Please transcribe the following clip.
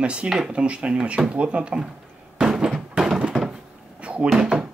Насилие, потому что они очень плотно там входят.